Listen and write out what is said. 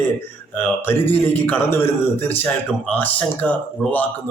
പരിധിയിലേക്ക് കടന്നു വരുന്നത് തീർച്ചയായിട്ടും ആശങ്ക ഉളവാക്കുന്ന.